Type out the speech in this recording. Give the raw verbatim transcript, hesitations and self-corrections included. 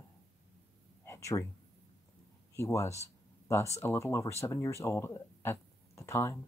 Hijri. He was, thus, a little over seven years old at the time.